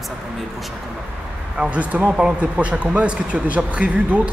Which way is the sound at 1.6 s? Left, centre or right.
Right.